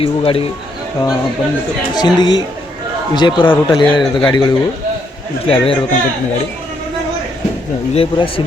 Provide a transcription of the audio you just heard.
ಇವು ಗಾಡಿ ಬಂದ್ಬಿಟ್ಟು ಸಿಂದಗಿ ವಿಜಯಪುರ ರೂಟಲ್ಲಿ ಇರೋದು ಗಾಡಿಗಳು ಇವು. ಮೋಸ್ಟ್ಲಿ ಅವೇ ಇರ್ಬೇಕು ಅನ್ಕೊಂತೀನಿ ಗಾಡಿ. ವಿಜಯಪುರ.